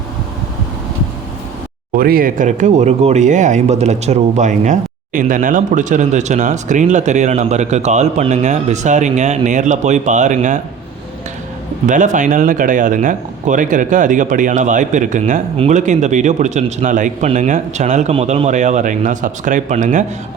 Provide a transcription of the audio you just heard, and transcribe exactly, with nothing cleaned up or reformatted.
ஒரு ஏக்கருக்கு ஒரு கோடியே ஐம்பது லட்சம் ரூபாய்ங்க. இந்த நிலம் பிடிச்சிருந்துச்சுன்னா ஸ்க்ரீனில் தெரிகிற நம்பருக்கு கால் பண்ணுங்கள், விசாரிங்க, நேரில் போய் பாருங்கள். விலை ஃபைனல்னு கிடையாதுங்க, குறைக்கிறதுக்கு அதிகப்படியான வாய்ப்பு இருக்குங்க. உங்களுக்கு இந்த வீடியோ பிடிச்சிருந்துச்சுன்னா லைக் பண்ணுங்கள். சேனலுக்கு முதல் முறையாக வரீங்கன்னா சப்ஸ்கிரைப் பண்ணுங்கள்.